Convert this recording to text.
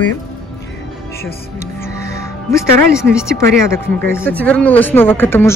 Сейчас. Мы старались навести порядок в магазине. Кстати, вернулась снова к этому.